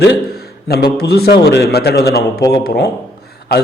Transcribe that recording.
நம்ம புதுசாக ஒரு மெத்தட் வந்து நம்ம போக போகிறோம். அது.